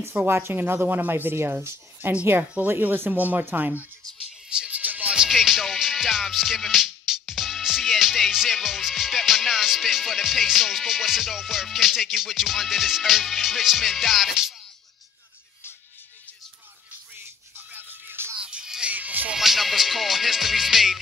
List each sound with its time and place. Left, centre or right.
0.1 s speech: right
4.5 s music: centre
17.1 s music: right
18.4 s music: centre
19.3 s music: centre